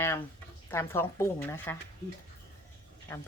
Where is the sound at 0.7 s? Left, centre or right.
Centre.